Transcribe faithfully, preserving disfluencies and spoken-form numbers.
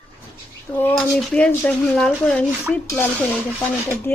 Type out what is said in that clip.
তো আমি পেঁয়াজটা এখন লাল করে নিচ্ছি, লাল করে এই যে পানিটা দিয়ে।